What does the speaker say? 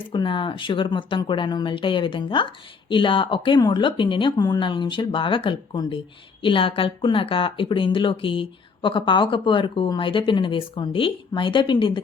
వేసుకున్న షుగర్ మొత్తం కూడాను మెల్ట్ అయ్యే విధంగా ఇలా ఒకే మోడ్లో పిండిని ఒక 3-4 నిమిషాలు బాగా కలుపుకోండి. ఇలా కలుపుకున్నాక ఇప్పుడు ఇందులోకి ఒక పావు కప్పు వరకు మైదా పిండిని వేసుకోండి. మైదా పిండి ఎందుకు